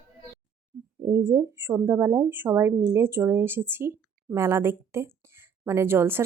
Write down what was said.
এই যে সন্ধ্যাবেলায় সবাই মিলে চলে এসেছি মেলা দেখতে, মানে জলসার।